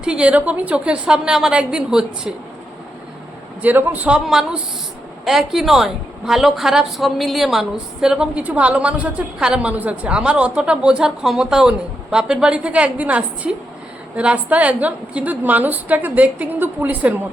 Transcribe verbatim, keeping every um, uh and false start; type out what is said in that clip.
ঠিক এরকমই চোখের সামনে আমার একদিন হচ্ছে। যেরকম সব মানুষ একই নয়, ভালো খারাপ সব মিলিয়ে মানুষ, সেরকম কিছু ভালো মানুষ আছে, খারাপ মানুষ আছে। আমার অতটা বোঝার ক্ষমতাও নেই। বাপের বাড়ি থেকে একদিন আসছি, রাস্তায় একজন, কিন্তু মানুষটাকে দেখতে কিন্তু পুলিশের মতো।